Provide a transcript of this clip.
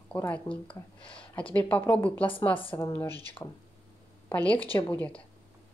Аккуратненько. А теперь попробуй пластмассовым ножичком. Полегче будет.